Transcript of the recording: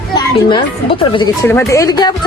Bilmem. Bu tarafa geçelim. Hadi Eylül gel bu.